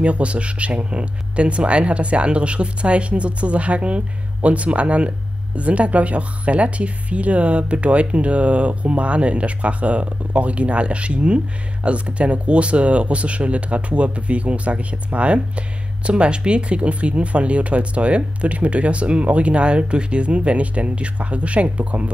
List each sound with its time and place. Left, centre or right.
0.0 s speech: right